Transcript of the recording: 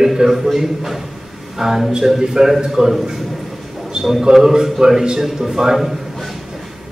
Carefully and used different colors. Some colors were easier to find.